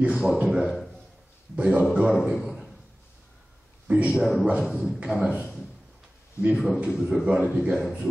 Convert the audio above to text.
این خاطره به یادگار می‌مانه. بیشتر وقت کم است، میفهم که بزرگان دیگر هم.